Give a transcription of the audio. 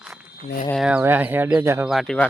ને હવે આ હેડે જ હવે વાટી વાટ.